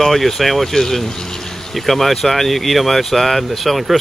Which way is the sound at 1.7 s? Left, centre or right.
Centre.